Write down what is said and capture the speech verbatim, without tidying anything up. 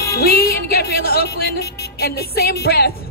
We in Gabriela Oakland, in the same breath,